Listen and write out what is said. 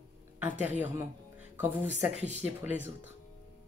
intérieurement, quand vous vous sacrifiez pour les autres.